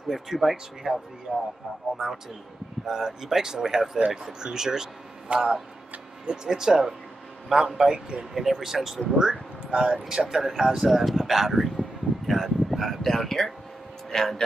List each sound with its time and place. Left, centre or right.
0.1 s speech: centre
2.0 s speech: centre
5.3 s speech: right
6.2 s a man's voice: centre
8.4 s speech: centre
9.7 s speech: centre
12.3 s a sound: centre
14.1 s speech: centre